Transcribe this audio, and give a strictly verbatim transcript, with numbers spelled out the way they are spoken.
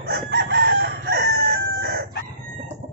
(no speech)